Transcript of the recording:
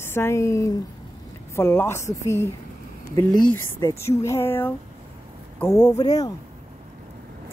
Same philosophy, beliefs that you have, go over there.